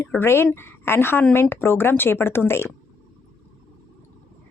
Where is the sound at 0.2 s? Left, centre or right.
Left.